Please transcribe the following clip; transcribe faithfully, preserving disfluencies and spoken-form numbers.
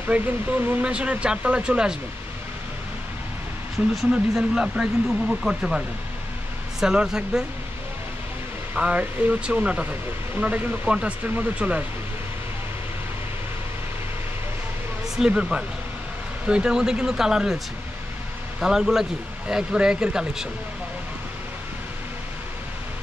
আপনারা কিন্তু নুন ম্যানশনের চারতলায় চলে আসবেন। সুন্দর সুন্দর ডিজাইনগুলো আপনারা কিন্তু উপভোগ করতে পারবেন। সালোয়ার থাকবে, আর এই হচ্ছে ওনাটা থাকবে। ওনাটা কিন্তু কন্ট্রাস্টের মধ্যে চলে আসবে। স্লিপের পার্ট। তো এটার মধ্যে কিন্তু কালার রয়েছে। কালারগুলো কি একেবারে একের কালেকশন।